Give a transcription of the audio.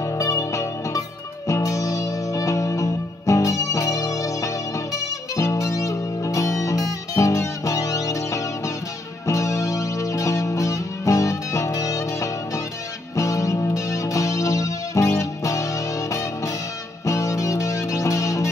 (no speech)